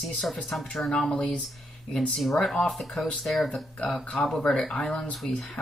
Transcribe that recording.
Sea surface temperature anomalies. You can see right off the coast there of the Cabo Verde Islands, we